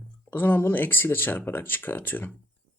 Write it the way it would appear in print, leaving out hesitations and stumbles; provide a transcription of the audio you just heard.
O zaman bunu eksiyle çarparak çıkartıyorum.